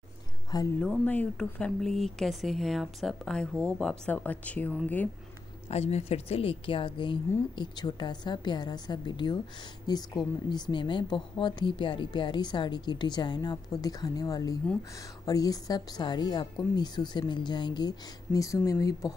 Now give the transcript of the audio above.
Hello my YouTube family, कैसे हैं आप सब? I hope आप सब अच्छे होंगे। आज मैं फिर से लेके आ गई हूँ एक छोटा सा प्यारा सा वीडियो जिसमें मैं बहुत ही प्यारी प्यारी साड़ी की डिज़ाइन आपको दिखाने वाली हूँ। और ये सब साड़ी आपको मीशो से मिल जाएंगे। मीशो में भी बहुत।